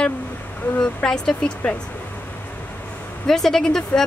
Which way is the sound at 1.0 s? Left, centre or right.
Centre.